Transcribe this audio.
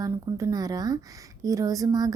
అనుకుంటున్నారా? ఈరోజు మా